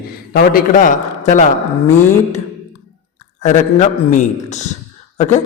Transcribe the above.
కాబట్టి ఇక్కడ చాలా మీట్, అదే రకంగా మీట్. ఓకే.